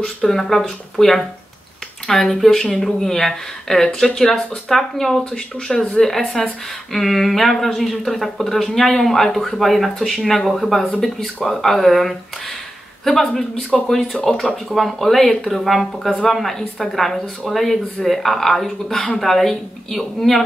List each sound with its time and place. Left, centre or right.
0.3 s speech: centre
18.9 s speech: centre
19.2 s speech: centre